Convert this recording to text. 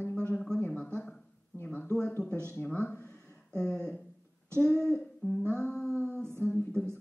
Pani Marzenko nie ma, tak? Nie ma. Duetu też nie ma. Czy na sali widowiskowej